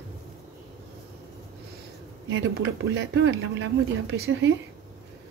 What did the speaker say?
Yang ada bulat-bulat tu, lama-lama dia habis lah ya.